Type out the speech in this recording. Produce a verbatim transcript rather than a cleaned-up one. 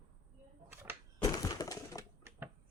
(no speech)